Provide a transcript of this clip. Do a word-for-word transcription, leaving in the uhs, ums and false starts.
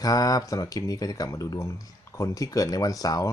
ครับสำหรับคลิปนี้ก็จะกลับมาดูดวงคนที่เกิดในวันเสาร์